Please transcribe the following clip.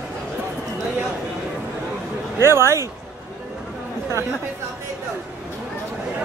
ये भाई।